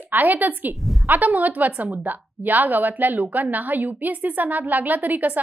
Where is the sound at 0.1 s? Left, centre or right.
Right.